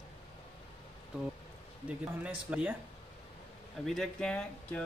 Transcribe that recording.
तो देखिए हमने स्प्लाइन दिया, अभी देखते हैं क्या।